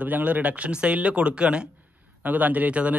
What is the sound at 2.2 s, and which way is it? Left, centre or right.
Speech, right.